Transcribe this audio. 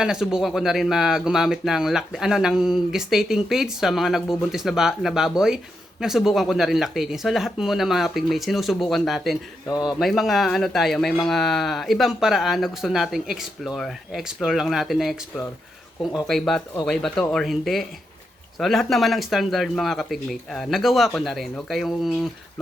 Nasubukan ko na rin gumamit ng gestating feeds sa mga nagbubuntis na baboy. Nasubukan ko na rin lactating. So lahat muna, mga pigmates, sinusubukan natin. So may mga ano tayo, may mga ibang paraan na gusto nating explore. Explore lang natin na explore kung okay ba to or hindi. So lahat naman ng standard, mga kapigmate, nagawa ko na rin. Huwag kayong